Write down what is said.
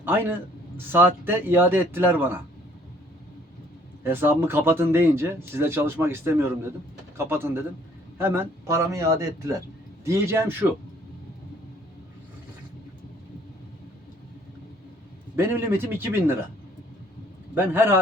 Aynı saatte iade ettiler bana. Hesabımı kapatın deyince sizle çalışmak istemiyorum dedim. Kapatın dedim. Hemen paramı iade ettiler. Diyeceğim şu. Benim limitim 2000 lira. Ben her